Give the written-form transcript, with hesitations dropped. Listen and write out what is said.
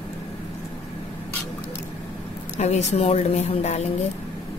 अब इस मोल्ड में हम डालेंगे।